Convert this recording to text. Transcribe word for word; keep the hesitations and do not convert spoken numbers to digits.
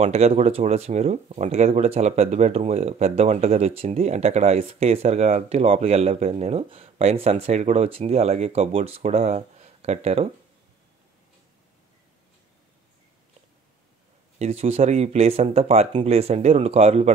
వంటగది కూడా చూడొచ్చు మీరు. వంటగది కూడా చాలా పెద్ద బెడ్రూమ్, పెద్ద వంటగది వచ్చింది. అంటే అక్కడ ఇసుక వేసారు కాబట్టి లోపలికి వెళ్ళలేకపోయాను నేను. పైన సన్ సైడ్ కూడా వచ్చింది. అలాగే కబోర్డ్స్ కూడా కట్టారు. ఇది చూసారు, ఈ ప్లేస్ అంతా పార్కింగ్ ప్లేస్ అండి. రెండు కార్లు.